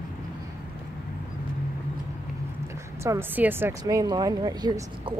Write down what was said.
It's on the CSX main line. Right here's the